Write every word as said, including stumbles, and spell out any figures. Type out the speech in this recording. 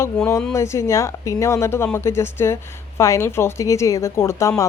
ഗുണമെന്ന് വെച്ച് കഴിഞ്ഞാൽ പിന്നെ വന്നിട്ട് നമുക്ക് just final frosting ചെയ്ത് കൊടുത്താൽ മാത്രം.